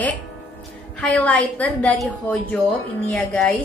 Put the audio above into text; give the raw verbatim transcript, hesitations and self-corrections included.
Highlighter dari Hojo ini ya guys.